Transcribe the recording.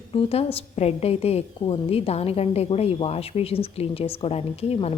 చుట్టూతా స్ప్రెడ్ అయితే ఎక్కువ ఉంది. దానికంటే కూడా ఈ wash basins clean చేసుకోవడానికి మనం.